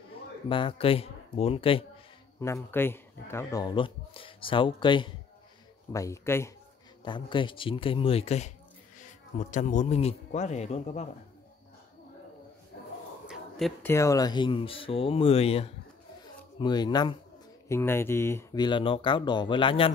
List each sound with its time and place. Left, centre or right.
0.5 s speech: left
2.4 s speech: centre; by 11.1 s left
13.3 s a sound: centre
13.9 s speech: centre